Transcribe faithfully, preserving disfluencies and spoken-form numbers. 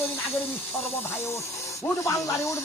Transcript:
নাগের বিষ সর্বধায় উঠ উঠ বাংলারে উঠ।